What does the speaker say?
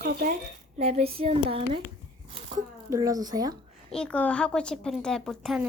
컵에 랩을 씌운 다음에 쿡 눌러주세요. 이거 하고 싶은데 못하는.